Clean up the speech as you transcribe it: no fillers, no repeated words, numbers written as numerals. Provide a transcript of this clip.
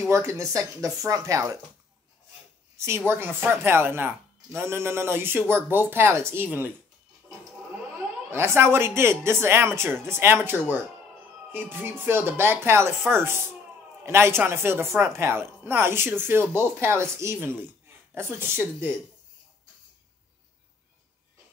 Working the front pallet. See, working the front pallet now. No, no, no, no, no. You should work both pallets evenly. That's not what he did. This is amateur. This is amateur work. He filled the back pallet first, and now you're trying to fill the front pallet. Nah, you should have filled both pallets evenly. That's what you should have did.